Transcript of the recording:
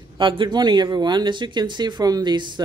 Good morning, everyone. As you can see from this